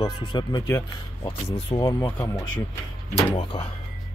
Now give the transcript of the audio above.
Suv sepmoqqa, otizni sug'ormoqqa, mashina yuvmoqqa.